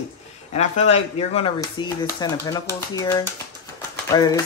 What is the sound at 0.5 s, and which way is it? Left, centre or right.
Speech, left.